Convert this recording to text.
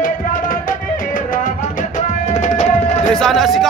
Ndeysaan a sika.